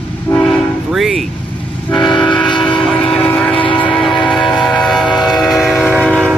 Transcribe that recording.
3.